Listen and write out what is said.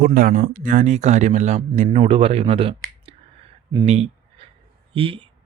അതുകൊണ്ടാണ് ഞാൻ ഈ കാര്യമെല്ലാം നിന്നോട് പറയുന്നത്. നീ ഈ